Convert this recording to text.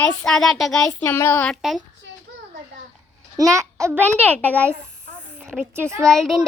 Guys അതാട്ടോ guys നമ്മളെ hotel. ഇവന്റെ കേട്ടോ ഗൈസ്, റിച്ചൂസ് വേൾഡിന്റെ.